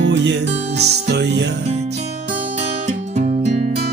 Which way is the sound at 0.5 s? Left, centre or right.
Right.